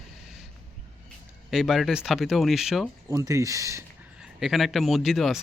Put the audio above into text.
এই বাড়িটা স্থাপিত 1929। এখানে একটা মসজিদও আছে।